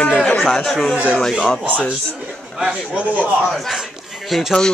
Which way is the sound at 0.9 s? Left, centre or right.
Right.